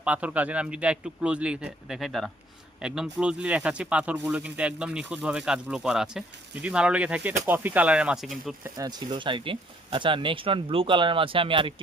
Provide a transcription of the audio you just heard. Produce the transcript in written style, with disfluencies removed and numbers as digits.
পাথর কাজের। আমি যদি একটু ক্লোজলি দেখাই, দাঁড়া, একদম ক্লোজলি দেখাচ্ছি, পাথরগুলো কিন্তু একদম নিখুঁতভাবে কাজগুলো করা আছে। যদি ভালো লেগে থাকে, এটা কফি কালারের মাঝে কিন্তু ছিল শাড়িটি। আচ্ছা, next one blue কালারের মাঝে আমি আরেকটি।